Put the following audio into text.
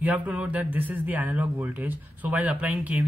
You have to note that this is the analog voltage, so while applying KVL